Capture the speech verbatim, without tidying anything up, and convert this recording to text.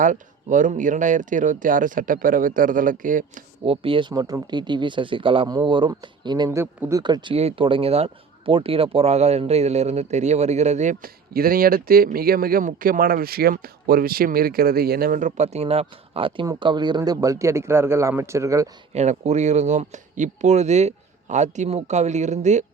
வரும் இரண்டாயிரத்தி இருபத்தி ஆறு சட்டப்பேரவைத் தேர்தலுக்கு ஓபிஎஸ் மற்றும் டிடிவி சசிகலா மூவரும் இணைந்து புது கட்சியை தொடங்கிதான் போட்டியிட போகிறார்கள் என்று இதிலிருந்து தெரிய வருகிறது. இதனையடுத்து மிக மிக முக்கியமான விஷயம் ஒரு விஷயம் இருக்கிறது. என்னவென்று பார்த்தீங்கன்னா, அதிமுகவில் இருந்து பல்டி அடிக்கிறார்கள் அமைச்சர்கள் என கூறியிருந்தோம். இப்பொழுது அதிமுகவில் இருந்து